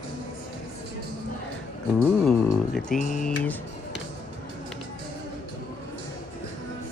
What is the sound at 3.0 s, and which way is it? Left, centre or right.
Speech, left.